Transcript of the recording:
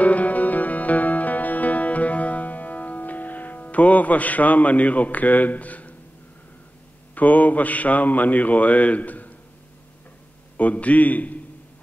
פה ושם אני רוקד, פה ושם אני רועד, עודי.